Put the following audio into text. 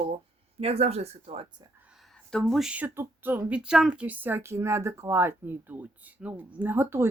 Як завжди ситуація. Тому що тут обіцянки всякі неадекватні йдуть. Ну, не готуйте.